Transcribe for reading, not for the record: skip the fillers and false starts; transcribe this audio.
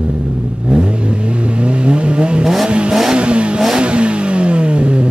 (no speech)